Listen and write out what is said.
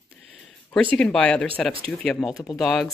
Of course, you can buy other setups too if you have multiple dogs.